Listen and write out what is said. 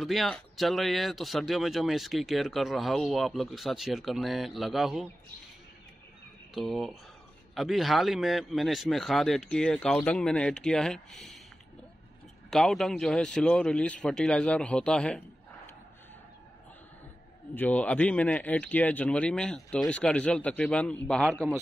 सर्दियाँ चल रही है तो सर्दियों में जो मैं इसकी केयर कर रहा हूँ वो आप लोग के साथ शेयर करने लगा हूँ। तो अभी हाल ही में मैंने इसमें खाद ऐड की है, काउडंग मैंने ऐड किया है। काउडंग जो है slow release fertiliser होता है, जो अभी मैंने ऐड किया है जनवरी में। तो इसका रिज़ल्ट तकरीबन बाहर का।